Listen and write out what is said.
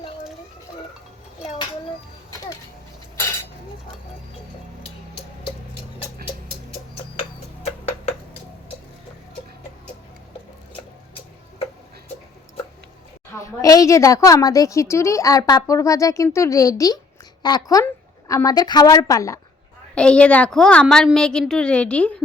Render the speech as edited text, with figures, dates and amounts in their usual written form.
এই যে দেখো আমাদের খিচুড়ি আর পাঁপড় ভাজা কিন্তু রেডি। এখন আমাদের খাওয়ার পালা। এই যে দেখো আমার মেয়ে কিন্তু রেডি।